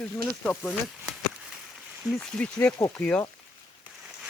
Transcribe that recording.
Üzümünüz toplanır. Mis gibi çilek kokuyor.